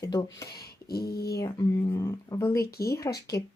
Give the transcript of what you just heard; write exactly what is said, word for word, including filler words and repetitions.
І великі іграшки.